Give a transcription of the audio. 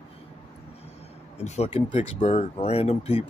In fucking Pittsburgh, random people.